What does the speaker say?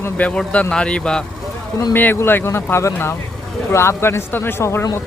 কোনো বেপর্দা নারী বা কোনো মেয়েগুলো এখানে পাবেন না, পুরো আফগানিস্তানের শহরের মতো।